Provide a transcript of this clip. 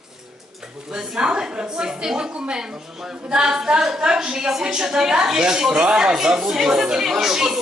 Ви знали про це? Ось цей документ. Так, також я хочу додати, Без права забудови.